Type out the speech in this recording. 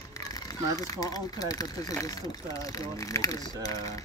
Maar het is gewoon onkruid dat tussen de stoep door. Niet netjes.